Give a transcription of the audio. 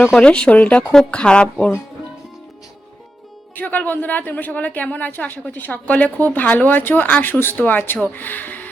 করে, শরীরটা খুব খারাপ ওর। সকাল বন্ধুরা, তোমরা সকলে কেমন আছো? আশা করছি সকলে খুব ভালো আছো আর সুস্থ আছো।